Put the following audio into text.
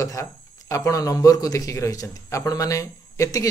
କଥା, ଆପଣ ନମ୍ବରକୁ ଦେଖିକି ରହିଛନ୍ତି। ଆପଣମାନେ ଏତିକି।